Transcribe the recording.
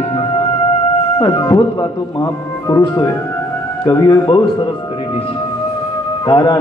અદ્ભુત વાતો મહાપુરુષોએ, કવિઓએ બહુ સરસ કરેલી છે. તારા.